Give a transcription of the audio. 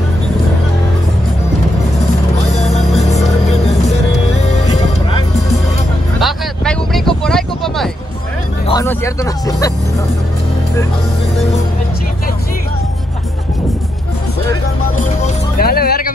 Baja, pega un brinco por ahí, compa Mike. No, no es cierto, no es cierto. Dale, verga.